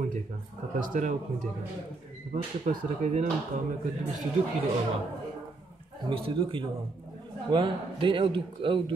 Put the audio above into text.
Point ێکە capacitor ە و point ێکە. لەپاش capacitor ەکە دێنە مقاومەکە 22 کیلۆ ئۆمە، 22 کیلۆ ئۆم و دەین ئەو.